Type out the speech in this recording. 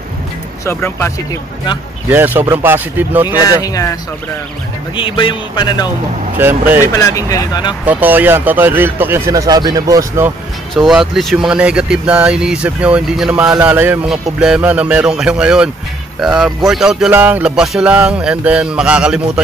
Sobrang positive, no? Yes, sobrang positive, no, talaga. Hinga, Hinga, sobrang ano, mag-iiba yung pananaw mo. Siyempre. May palaging ganito, ano? Totoo yan, totoo, real talk yung sinasabi ni boss, no? So at least yung mga negative na iniisip nyo, hindi nyo na maalala yun, yung mga problema na meron kayo ngayon. Workout nyo lang, labas nyo lang, and then makakalimutan.